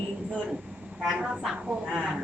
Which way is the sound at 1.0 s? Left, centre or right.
Centre.